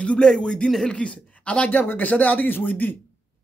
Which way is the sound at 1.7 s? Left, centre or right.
Left.